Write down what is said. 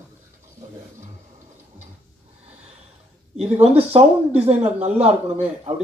இதுக்கு வந்து sound designer நல்லா இருக்கணுமே.